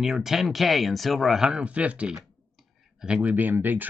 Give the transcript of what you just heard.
Near 10K and silver at 150. I think we'd be in big trouble.